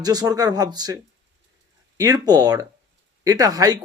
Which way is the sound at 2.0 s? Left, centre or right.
Centre.